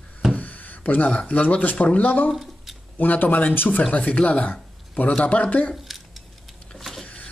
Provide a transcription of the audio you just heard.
Pues nada, los botes por un lado, una toma de enchufe reciclada por otra parte.